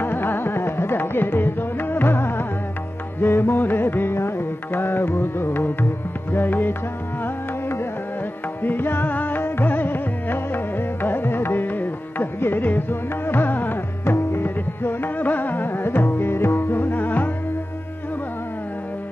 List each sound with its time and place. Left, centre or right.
0.0 s carnatic music: left
3.2 s music: left
8.6 s music: left
16.9 s music: left